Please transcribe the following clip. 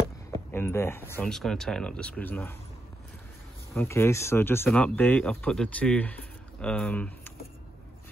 in there. So I'm just going to tighten up the screws now. Okay, so just an update. I've put the two